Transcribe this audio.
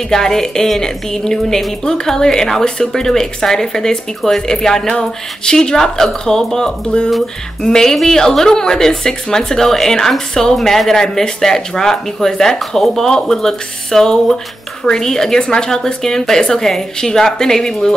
Got it in the new navy blue color, and I was super duper excited for this because if y'all know, she dropped a cobalt blue maybe a little more than 6 months ago, and I'm so mad that I missed that drop because that cobalt would look so pretty against my chocolate skin, but it's okay. She dropped the navy blue.